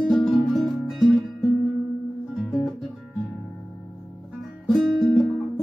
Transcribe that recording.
(no speech)